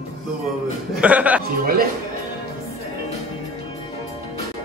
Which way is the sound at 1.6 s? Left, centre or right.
Right.